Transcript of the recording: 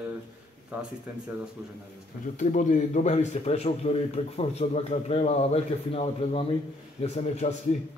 tá asistencia zaslúžená. Takže 3 body, dobehli ste Prešov, ktorý prekvapujúco dvakrát prehral a veľké finále pred vami v jesennej časti.